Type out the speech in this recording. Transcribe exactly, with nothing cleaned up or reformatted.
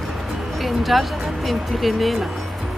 Tenin-drazana, tenim-pirenena.